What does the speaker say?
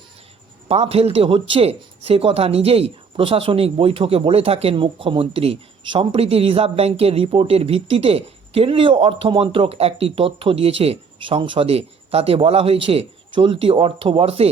পা ফেলতে হচ্ছে, সে কথা নিজেই প্রশাসনিক বৈঠকে বলে থাকেন মুখ্যমন্ত্রী। সম্প্রতি রিজার্ভ ব্যাংকের রিপোর্টের ভিত্তিতে কেন্দ্রীয় অর্থমন্ত্রক একটি তথ্য দিয়েছে সংসদে। তাতে বলা হয়েছে, চলতি অর্থবর্ষে।